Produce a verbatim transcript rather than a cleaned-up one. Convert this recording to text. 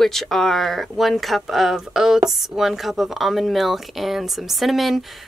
Which are one cup of oats, one cup of almond milk, and some cinnamon.